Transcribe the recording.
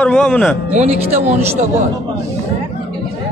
Bormi buni? 12 ta, 13 ta bor.